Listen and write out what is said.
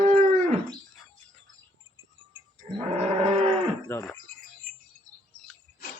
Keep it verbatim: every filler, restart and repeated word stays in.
जाऊ दे.